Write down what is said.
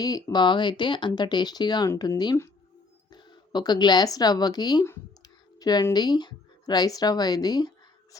బాగా అయితే అంత టేస్టీగా ఉంటుంది. ఒక గ్లాస్ రవ్వకి చూడండి, రైస్ రవ్వ ఇది.